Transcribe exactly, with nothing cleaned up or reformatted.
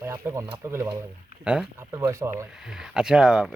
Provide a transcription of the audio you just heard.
ভাই আপনি কোন, আপনি বলে ভালো লাগে। হ্যাঁ, আপনার বয়সটা ভালো লাগে। আচ্ছা।